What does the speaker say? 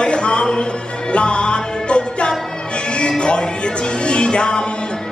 行，難道一語佢之音？